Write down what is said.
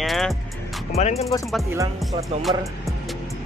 Kemarin kan gue sempat hilang plat nomor.